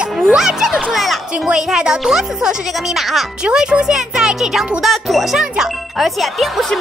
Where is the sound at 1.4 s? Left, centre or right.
Centre.